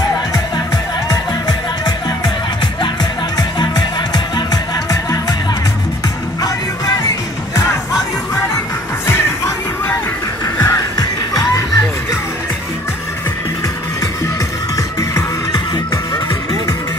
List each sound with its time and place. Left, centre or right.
1.9 s music: left
9.0 s music: left
15.0 s music: left